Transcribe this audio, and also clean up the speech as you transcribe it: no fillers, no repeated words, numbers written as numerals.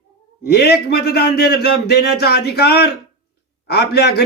एक मतदान देण्याचा अधिकार आपल्या.